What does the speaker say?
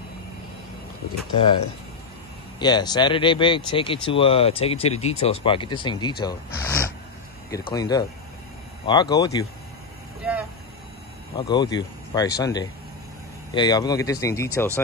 Look at that. Yeah, Saturday, babe, take it to the detail spot. Get this thing detailed. Get it cleaned up. Oh, I'll go with you. Yeah. I'll go with you. Probably Sunday. Yeah, y'all, we're gonna get this thing detailed Sunday.